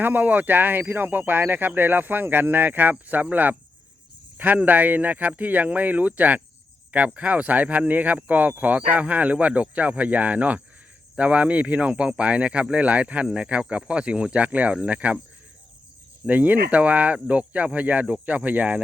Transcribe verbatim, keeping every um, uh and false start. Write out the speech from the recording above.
เข้ามาเว่าจาให้พี่น้องปองปายนะครับ ได้รับฟังกันนะครับสำหรับ ท่านใดนะครับที่ยังไม่รู้จัก กับข้าวสายพันธุ์นี้ครับกขเก้าห้าหรือว่าดกเจ้าพญาเนาะ แต่ว่ามีพี่น้องปองปายนะครับหลายๆท่านนะครับ กับพ่อสิงหูจักแล้วนะครับ ได้ยินแต่ว่าดกเจ้าพญาดกเจ้าพญา